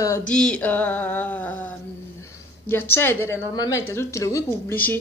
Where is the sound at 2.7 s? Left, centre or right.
Centre.